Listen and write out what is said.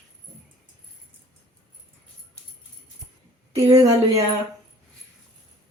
तीळ घालूया.